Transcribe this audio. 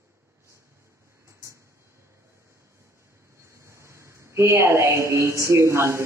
PLAB 200.